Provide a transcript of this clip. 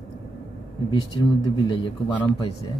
বৃষ্টির মধ্যে বিলাইয়ে খুব আরাম পাইছে।